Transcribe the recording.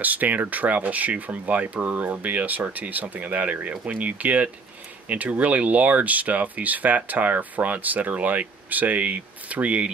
A standard travel shoe from Viper or BSRT, something in that area. When you get into really large stuff, these fat tire fronts that are like, say, 380